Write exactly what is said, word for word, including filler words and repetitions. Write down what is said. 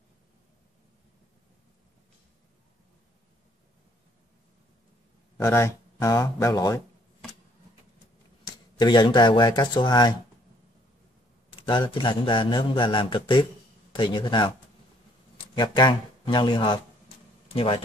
Ở đây nó báo lỗi. Thì bây giờ chúng ta qua cách số hai. Đó chính là chúng ta nếu chúng ta làm trực tiếp thì như thế nào? Gập căn nhân liên hợp. Như vậy.